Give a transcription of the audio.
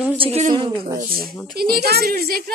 Çekelim mi? Ben size. Niye gösteriyoruz ekran?